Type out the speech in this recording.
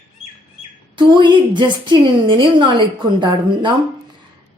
தூய ஜஸ்டினின் நினைவு நாளை கொண்டாடும் நாம்.